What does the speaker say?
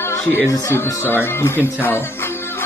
She is a superstar, you can tell.